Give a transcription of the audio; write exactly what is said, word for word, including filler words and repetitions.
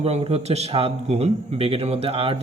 অঙ্কটি হচ্ছে সাত গুণ ব্র্যাকেটের মধ্যে আট।